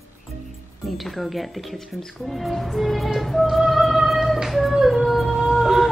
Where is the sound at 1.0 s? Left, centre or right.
Centre.